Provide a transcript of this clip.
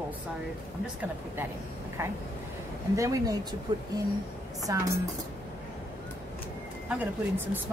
So I'm just going to put that in, okay? And then we need to put in some, I'm going to put in some